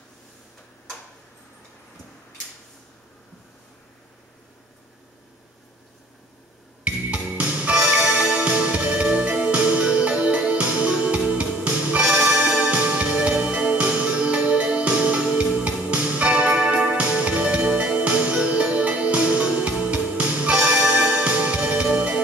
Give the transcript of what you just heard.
(no speech)